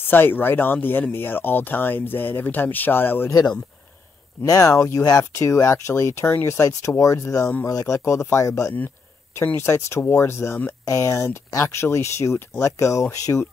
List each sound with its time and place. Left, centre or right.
0.0 s speech: left
3.3 s speech: left
4.5 s speech: left
8.0 s speech: left
10.9 s speech: left
13.0 s speech: left